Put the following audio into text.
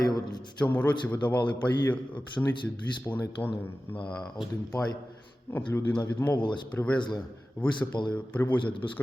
От в цьому році видавали паї пшениці 2,5 тонни на один пай. От людина відмовилась, привезли, висипали, привозять.